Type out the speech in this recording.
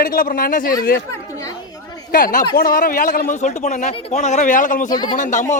எடுக்கல, அப்புறம் நான் என்ன செய்யறது? அக்கா, நான் போன வாரம் வியாழக்கிழமை வந்து சொல்லிட்டு போனேன். போன வாரம் வியாழக்கிழமை சொல்லிட்டு போனேன். இந்த அம்மா.